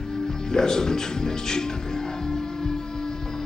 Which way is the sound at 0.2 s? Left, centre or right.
Left.